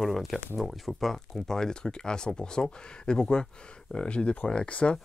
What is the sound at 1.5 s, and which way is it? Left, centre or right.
Speech, left.